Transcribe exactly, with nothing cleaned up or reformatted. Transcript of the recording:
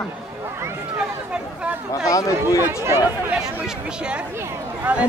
Machamy dwójeczka. Rozeszłyśmy się.